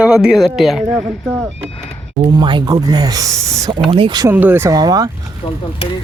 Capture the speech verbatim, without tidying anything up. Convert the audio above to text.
আবার দুই হাজার টাকা। এখন তো। ও my goodness, অনেক সুন্দর হয়েছে মামা। চল চল।